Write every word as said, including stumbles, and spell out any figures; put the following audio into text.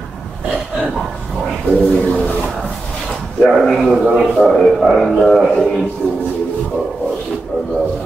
يعني مثلا أن.